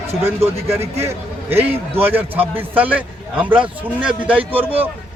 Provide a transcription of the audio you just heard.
শুভেন্দু অধিকারীকে এই 2026 সালে আমরা শূন্য বিদায় করব।